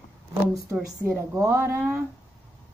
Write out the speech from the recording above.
Vamos torcer agora.